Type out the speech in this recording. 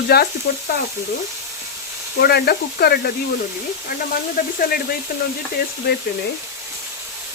ಜಾಸ್ತಿ ಪೊರ್ತಾ ಹಾಪುಂಡು. ಬೋಡಂಡ ಕುಕ್ಕರ್ ಎಡ್ಲ ದೀವೊನೊಲಿ. ಅಂಡ ಮಣ್ಣುದ ಬಿಸಲೆಡ್ ಬೈತನ ಒಂಜಿ ಟೇಸ್ಟ್ ಬೇತೇನೆ.